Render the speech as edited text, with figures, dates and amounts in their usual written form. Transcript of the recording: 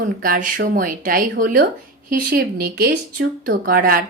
এখনকার সময়টাই হলো হিসেব নিকেশ যুক্ত করার।